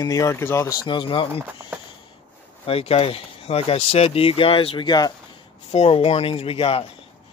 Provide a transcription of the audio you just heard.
In the yard because all the snow's melting. Like I said to you guys, we got 4 warnings. We got